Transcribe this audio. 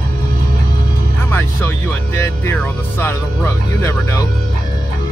I might show you a dead deer on the side of the road. You never know.